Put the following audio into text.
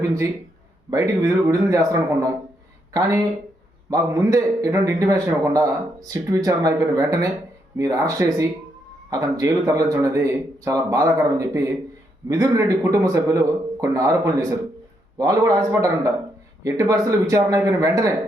జరిపించి బయటికి విడుదల చేస్తారనుకున్నాం. కానీ మాకు ముందే ఎటువంటి ఇంటిమేషన్ ఇవ్వకుండా సిట్ విచారణ అయిపోయిన వెంటనే మీరు అరెస్ట్ చేసి అతను జైలు తరలించడం అనేది చాలా బాధాకరం అని చెప్పి మిథున్ రెడ్డి కుటుంబ సభ్యులు కొన్ని ఆరోపణలు చేశారు. వాళ్ళు కూడా ఆశపడ్డారంట, ఎట్టి పరిస్థితులు విచారణ అయిపోయిన వెంటనే.